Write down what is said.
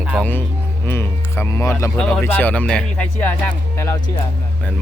ของคำมอดลำเพลิน Official นำแน่ ไม่มีใครเชื่อช่าง แต่เราเชื่อ แม่น